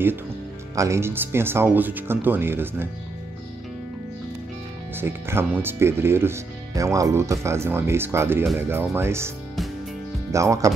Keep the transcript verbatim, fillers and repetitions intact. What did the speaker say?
Além de dispensar o uso de cantoneiras, né? Eu sei que para muitos pedreiros é uma luta fazer uma meia esquadria legal, mas dá um acabamento.